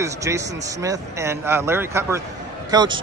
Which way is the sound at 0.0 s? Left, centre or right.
Centre.